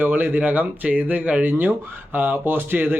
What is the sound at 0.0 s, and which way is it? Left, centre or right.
Speech, right.